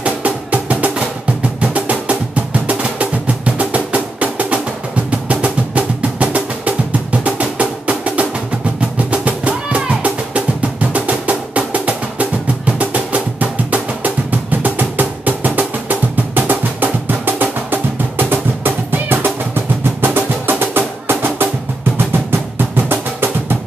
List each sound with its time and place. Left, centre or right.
0.0 s music: right
22.8 s music: right